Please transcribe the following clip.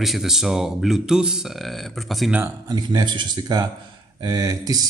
Βρίσκεται στο Bluetooth, προσπαθεί να ανιχνεύσει ουσιαστικά τις.